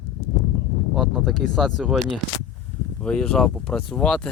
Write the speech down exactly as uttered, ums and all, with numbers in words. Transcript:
От на такий сад сьогодні виїжджав попрацювати.